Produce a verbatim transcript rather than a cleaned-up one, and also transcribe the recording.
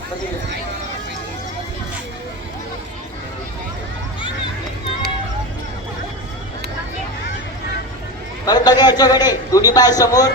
परत बघा याच्याकडे, दोन्ही पाय समोर.